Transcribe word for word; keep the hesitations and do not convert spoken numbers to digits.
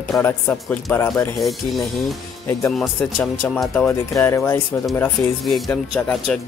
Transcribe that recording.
Product सब कुछ बराबर है कि नहीं। एकदम मस्त चमचमाता हुआ दिख रहा है। अरे भाई इसमें तो मेरा फेस भी एकदम चकाचक।